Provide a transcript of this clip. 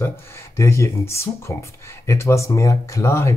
Der hier in Zukunft etwas mehr Klarheit